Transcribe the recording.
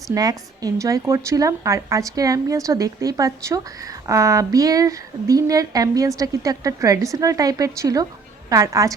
Snacks enjoy করছিলাম। আর আজকের অ্যাম্বিয়েন্সটা দেখতেই পাচ্ছ, বিয়ের দিনের অ্যাম্বিয়েন্সটা কিন্তু একটা ট্র্যাডিশনাল টাইপের ছিল। আর আজ।